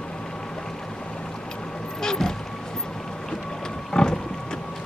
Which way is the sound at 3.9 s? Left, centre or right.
Centre.